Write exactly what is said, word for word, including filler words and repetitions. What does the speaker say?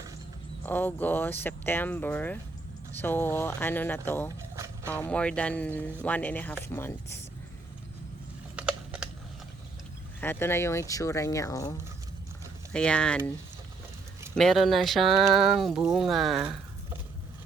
August, September. So, ano na to? Uh, more than one and a half months. Ito na yung itsura niya, oh. Ayan. Meron na siyang bunga.